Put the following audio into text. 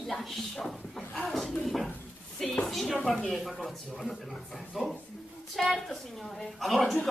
Lascio. Ah, signorina. Sì, Il signor Barnier fa colazione, appena alzato. Certo, signore. Allora giù.